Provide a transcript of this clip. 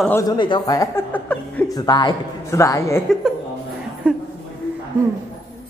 Thôi xuống đi cho khỏe. Style, style vậy.